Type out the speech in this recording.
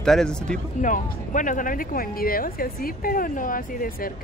¿De este tipo? No, bueno, solamente como en videos y así, pero no así de cerca.